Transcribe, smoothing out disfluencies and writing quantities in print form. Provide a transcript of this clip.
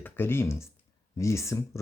Така рівність. 8.